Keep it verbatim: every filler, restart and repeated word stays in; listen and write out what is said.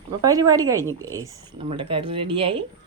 അപ്പോൾ പരിപാടി കഴിഞ്ഞു ഗൈസ്, നമ്മുടെ കറി റെഡിയായി.